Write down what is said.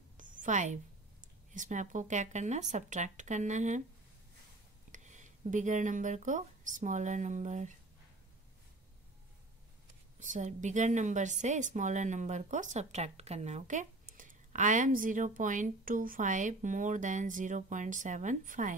5। इसमें आपको क्या करना, सब्ट्रैक्ट करना है बिगर नंबर को smaller number, sorry bigger number से स्मॉलर नंबर को सब्ट्रैक्ट करना है। Okay, I am 0.25 more than 0.75।